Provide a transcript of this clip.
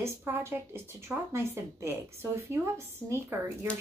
This project is to draw it nice and big. So if you have a sneaker, your